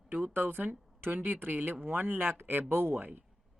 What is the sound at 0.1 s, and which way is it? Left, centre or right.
Speech, right.